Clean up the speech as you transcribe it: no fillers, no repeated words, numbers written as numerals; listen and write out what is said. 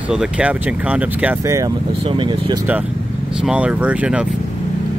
So the Cabbage and Condoms Cafe, I'm assuming, is just a smaller version of